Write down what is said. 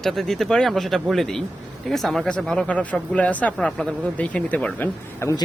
যেটাতে দিতে পারি আমরা সেটা বলে দিই, ঠিক আছে? আমার কাছে ভালো খারাপ সবগুলো আছে, আপনারা আপনাদের মতো দেখে নিতে পারবেন। এবং